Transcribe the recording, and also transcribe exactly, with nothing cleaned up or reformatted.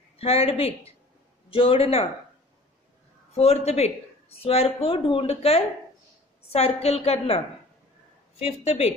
Third bit जोड़ना। Fourth bit स्वर को ढूंढकर सर्कल करना। Fifth bit.